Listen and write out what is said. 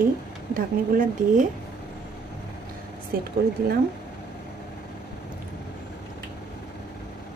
ঢাকনিগুলো দিয়ে সেট করে দিলাম।